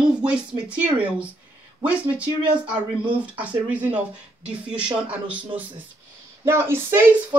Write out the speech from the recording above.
Waste materials. Waste materials are removed as a reason of diffusion and osmosis. Now it says for